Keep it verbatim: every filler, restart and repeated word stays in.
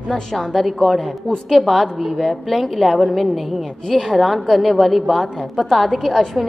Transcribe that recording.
इतना शानदार रिकॉर्ड है, उसके बाद भी वह प्लेइंग इलेवन में नहीं है। ये हैरान करने वाली बात है। बता दें कि अश्विन।